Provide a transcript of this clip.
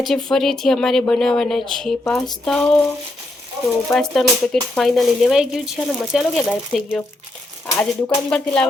આજે ફરીથી અમારે બનાવવાના છે પાસ્તાઓ. તો પાસ્તાનું પેકેટ ફાઇનલી લેવાઈ ગયું છે અને મસાલો ક્યાં ગાયબ થઈ ગયો? આજે દુકાન પરથી લાવવા.